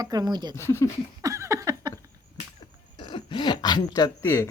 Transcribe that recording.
ಚಕ್ರ ಮೂಜೆ. ಅಂಚತ್ತಿ.